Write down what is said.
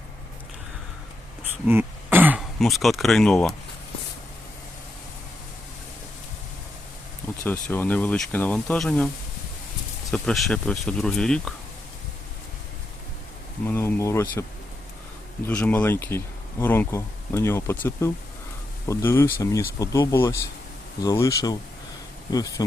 Мускат Крайнова. Оце ось його невеличке навантаження. Це прищепився другий рік. В минулому році дуже маленький гронку на нього поцепив, подивився, мені сподобалось, залишив. І ось в цьому